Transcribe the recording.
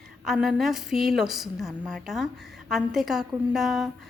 అనన్న feel వస్తుంది అనమాట. అంతేకాకుండా.